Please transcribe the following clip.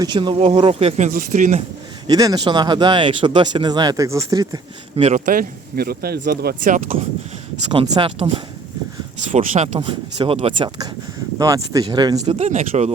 Чи нового року, як він зустріне. Єдине, що нагадаю, якщо досі не знаєте, як зустріти, Міротель за двадцятку з концертом, з фуршетом, всього двадцятка. 20 тисяч гривень з людини, якщо ви.